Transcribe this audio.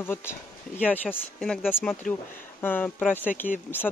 Вот я сейчас иногда смотрю про всякие